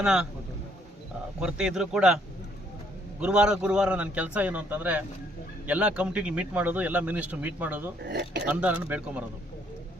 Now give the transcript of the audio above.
ಕೊರತೆ ಇದ್ದರೂ ಕೂಡ ಗುರುವಾರ ಗುರುವಾರ ನನ್ನ ಕೆಲಸ ಏನು ಅಂತಂದರೆ ಎಲ್ಲ ಕಮಿಟಿಗಳು ಮೀಟ್ ಮಾಡೋದು, ಎಲ್ಲ ಮಿನಿಸ್ಟ್ರು ಮೀಟ್ ಮಾಡೋದು, ಅನುದಾನ ಬೇಡ್ಕೊಂಬರೋದು.